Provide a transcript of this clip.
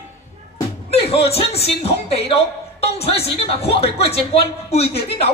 你号称神通地路，当初时你嘛看袂过情关，为着恁老。